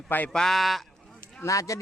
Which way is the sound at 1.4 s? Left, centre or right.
Left.